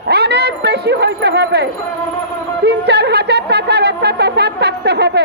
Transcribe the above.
অনেক বেশি হইতে হবে, 3-4 হাজার টাকার একটা তফাৎ থাকতে হবে।